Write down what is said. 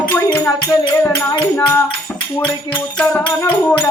పోయి నచ్చలేద నాయన, ఊరికి ఉత్తరాన కూడా.